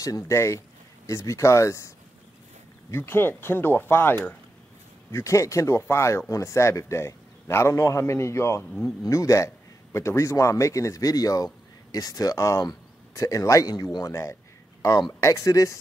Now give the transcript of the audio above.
Day is because you can't kindle a fire. You can't kindle a fire on a Sabbath day. Now, I don't know how many of y'all knew that, but the reason why I'm making this video is to enlighten you on that. Exodus.